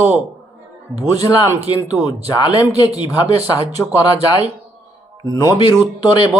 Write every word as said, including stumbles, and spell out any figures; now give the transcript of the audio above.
বুঝলাম, কিন্তু জালেমকে কিভাবে সাহায্য করা যায়? নবীর উত্তরে।